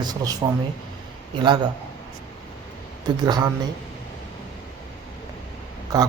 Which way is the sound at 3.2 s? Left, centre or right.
Centre.